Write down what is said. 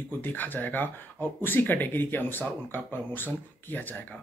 को देखा जाएगा और उसी कैटेगरी के अनुसार उनका प्रमोशन किया जाएगा।